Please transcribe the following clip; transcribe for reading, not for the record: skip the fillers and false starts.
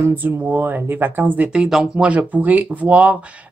Du mois, les vacances d'été. Donc, moi, je pourrais voir